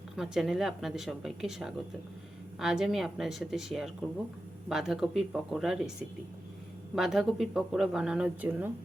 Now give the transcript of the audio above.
আমার চ্যানেলে আপনাদের সবাইকে স্বাগত। আজ আমি আপনাদের সাথে শেয়ার করব বাঁধাকপির পকোড়া রেসিপি। বাঁধাকপির পকোড়া বানানোর জন্য